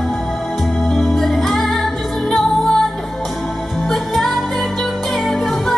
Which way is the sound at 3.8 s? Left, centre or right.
Centre.